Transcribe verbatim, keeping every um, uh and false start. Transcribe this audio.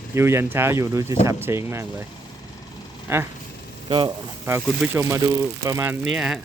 อยู่ยันเช้าอยู่ดูจะฉับเฉงมากเลย อ่ะ ก็พาคุณผู้ชมมาดูประมาณนี้ฮะ